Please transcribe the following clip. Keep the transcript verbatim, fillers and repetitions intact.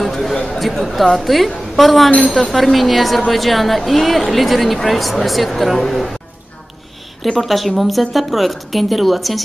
Депутаты парламентов Армении и Азербайджана и лидеры неправительственного сектора. რეპორტაჟი მომზადდა პროექტ გენდერულად.